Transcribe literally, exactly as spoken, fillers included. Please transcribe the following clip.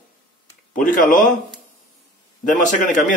Πολύ καλό. Δεν μας έκανε καμία.